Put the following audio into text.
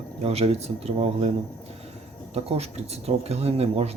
Я вже відцентрував глину. Також при центровці глини можна.